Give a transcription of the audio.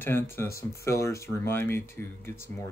Some fillers to remind me to get some more.